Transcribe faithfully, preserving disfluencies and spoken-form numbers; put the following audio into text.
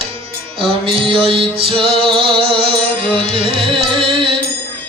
আমি ওই চরণে।